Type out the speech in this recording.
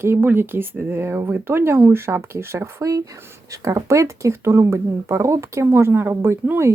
І будь-який вид одягу, і шапки, і шарфи, шкарпетки, хто любить поробки можна робити. Ну і